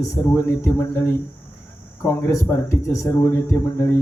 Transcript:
सर्व नेते मंडळी, काँग्रेस पार्टीचे सर्व नेते मंडळी.